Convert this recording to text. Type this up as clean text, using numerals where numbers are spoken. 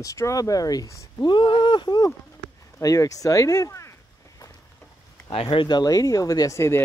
Strawberries. Woohoo! Are you excited? I heard the lady over there say they're